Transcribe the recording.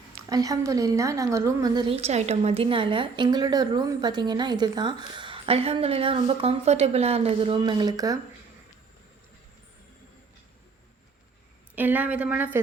அல்ஹம்துலில்லாஹ், நாங்கள் ரூம் வந்து ரீச் ஆகிட்டோம் மதீனாவில். எங்களோட ரூம் பார்த்திங்கன்னா இதுதான். அல்ஹம்துலில்லாஹ், ரொம்ப கம்ஃபர்டபுளாக இருந்தது ரூம் எங்களுக்கு. எல்லா விதமான.